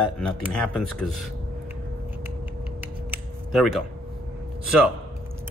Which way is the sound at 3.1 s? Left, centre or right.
Centre.